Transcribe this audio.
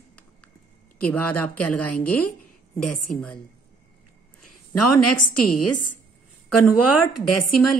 के बाद आप क्या लगाएंगे? Decimal. Now next is convert decimal.